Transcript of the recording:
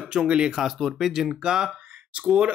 बच्चों के लिए खास तौर पे जिनका स्कोर।